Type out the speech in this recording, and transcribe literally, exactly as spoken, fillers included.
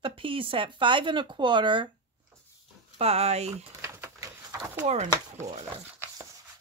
the piece at five and a quarter by four and a quarter.